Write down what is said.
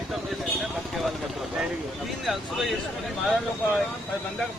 జీతం చేసుకునే బతికే వాళ్ళు. దీన్ని అలసుగా చేసుకుని మా దాంట్లో ఒక 10 మంది దాకా.